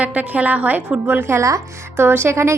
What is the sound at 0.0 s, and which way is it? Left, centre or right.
A woman's voice, right.